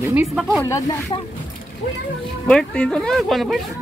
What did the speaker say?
Miss Bacolod na siya. Bert, dito na. Kuha na, Bert.